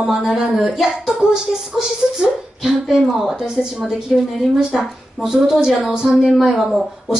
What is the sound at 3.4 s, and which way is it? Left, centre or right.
A woman's voice, centre.